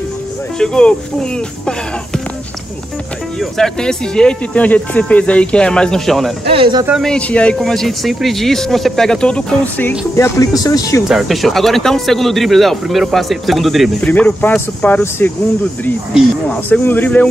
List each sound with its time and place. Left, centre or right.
0.6 s speech: centre
3.3 s speech: centre
6.5 s speech: centre
6.9 s speech: centre
11.1 s speech: centre